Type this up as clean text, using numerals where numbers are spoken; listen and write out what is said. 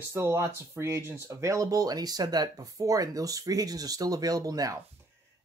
There's still lots of free agents available, and he said that before, and those free agents are still available now.